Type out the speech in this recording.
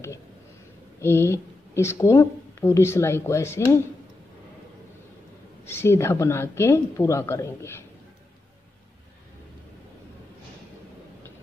ये इसको पूरी सिलाई को ऐसे सीधा बना के पूरा करेंगे।